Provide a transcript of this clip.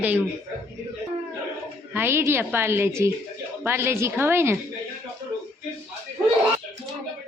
આવ્યું. હા, એ રહ્યા પાર્લેજી. પાર્લેજી ખવાય ને?